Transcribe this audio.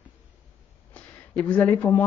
Et vous allez pour moi.